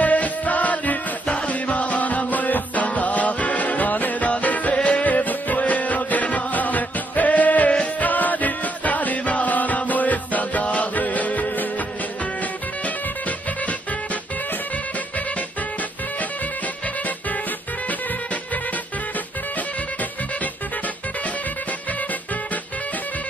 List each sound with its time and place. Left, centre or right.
0.0 s music: left